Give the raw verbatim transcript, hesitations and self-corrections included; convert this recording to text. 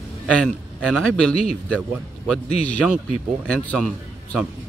And and I believe that what, what these young people and some some.